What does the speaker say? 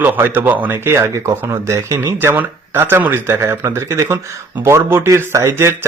হয়তোবা অনেকেই আগে কখনো দেখেনি। যেমন কাঁচামরিচ দেখায় আপনাদেরকে, দেখুন বরবটির সাইজের।